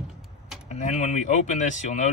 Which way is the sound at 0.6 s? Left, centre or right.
Left.